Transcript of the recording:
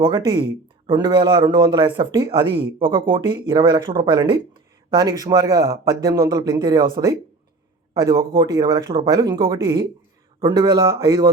ఒకటి 2200 SFT, అది 1,20,00,000 రూపాయలండి. దానికి సుమారుగా 1800 ప్లింత్ ఏరియా వస్తుంది. అది 1,20,00,000 రూపాయలు. ఇంకొకటి 2500.